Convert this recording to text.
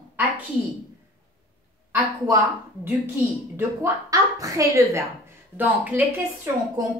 À qui, à quoi, de qui, de quoi, après le verbe. Donc, les questions qu'on